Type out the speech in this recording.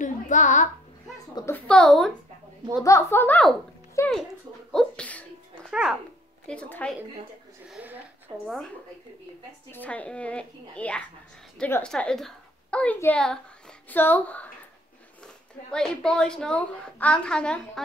Do that, but the phone will not fall out. Yay! Oops! Crap. Need to tighten that. Hold on. Tightening it. Yeah. They got excited. Oh yeah. So, let you boys know, and Hannah.